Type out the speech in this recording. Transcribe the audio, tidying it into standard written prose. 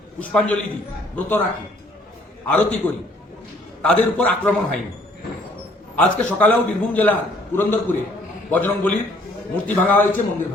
পুষ্পাঞ্জলি দিই, ব্রত রাখি, আরতি করি, তাদের উপর আক্রমণ হয়নি। আজকে সকালেও বীরভূম জেলার পুরন্দরপুরে বজরংবলীর মূর্তি ভাঙা হয়েছে, মন্দির।